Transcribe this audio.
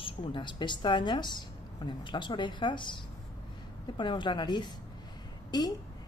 Unas pestañas, ponemos las orejas, le ponemos la nariz y